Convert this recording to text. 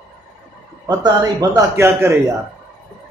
पता नहीं बंदा क्या करे यार।